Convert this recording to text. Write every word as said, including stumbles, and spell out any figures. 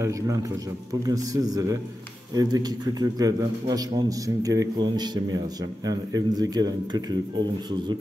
Ercüment Hocam. Bugün sizlere evdeki kötülüklerden ulaşmanız için gerekli olan işlemi yazacağım. Yani evinize gelen kötülük, olumsuzluk.